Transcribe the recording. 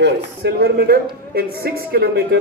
Boys. Silver medal in 6 kilometer.